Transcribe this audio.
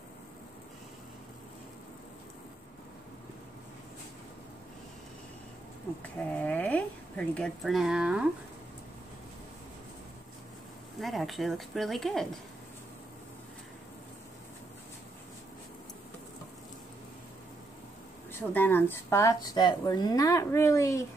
Okay, pretty good for now. That actually looks really good. So then on spots that we're not really